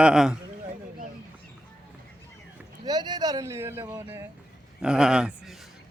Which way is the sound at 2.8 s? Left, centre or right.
Centre.